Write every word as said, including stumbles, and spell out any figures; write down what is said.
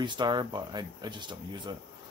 Star, but I, I just don't use it.